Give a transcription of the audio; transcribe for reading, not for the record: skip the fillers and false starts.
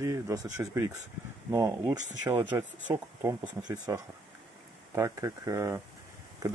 26 брикс. Но лучше сначала отжать сок, потом посмотреть сахар. Так как когда